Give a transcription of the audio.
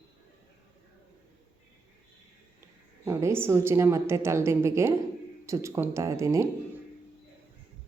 ನೋಡಿ, ಸೂಜಿನ ಮತ್ತೆ ತಲೆದಿಂಬಿಗೆ ಚುಚ್ಕೊತಾ ಇದ್ದೀನಿ.